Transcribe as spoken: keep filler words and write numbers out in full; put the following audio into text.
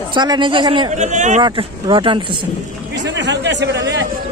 চলেন, এই যে এখানে রড রড আনতেছে। পিছনে হালকা আছে বেটা।